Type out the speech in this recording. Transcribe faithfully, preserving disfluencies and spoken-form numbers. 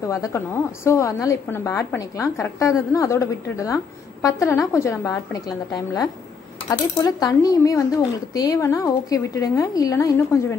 வதக்கணும். ஸோ அதனால் இப்போ நம்ம ஆட் பண்ணிக்கலாம். கரெக்டாக இருந்ததுன்னா அதோட விட்டுடலாம், பத்தலைன்னா கொஞ்சம் நம்ம ஆட் பண்ணிக்கலாம் அந்த டைமில். அதே போல் தண்ணியுமே வந்து உங்களுக்கு தேவைன்னா ஓகே விட்டுடுங்க, இல்லைனா இன்னும் கொஞ்சம்.